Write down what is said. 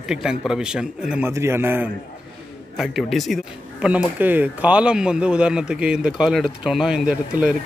Septic tank provision, இந்த மாதிரியான activities. இது இப்போ நமக்கு காலம் வந்து உதாரணத்துக்கு இந்த காலம் எடுத்துட்டோம்னா இந்த இடத்துல.